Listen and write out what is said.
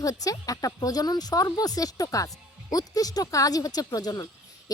হচ্ছে একটা প্রজনন সর্বশ্রেষ্ঠ কাজ, উৎকৃষ্ট কাজই হচ্ছে প্রজনন।